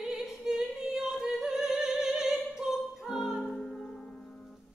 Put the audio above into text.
Il mio Te detto Carlo.